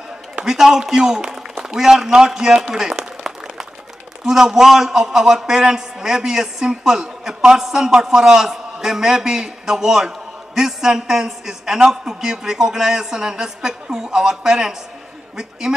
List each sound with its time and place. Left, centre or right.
0.5 s a man's voice: centre
4.2 s a man's voice: centre